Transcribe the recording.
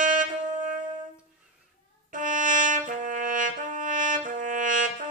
(no speech)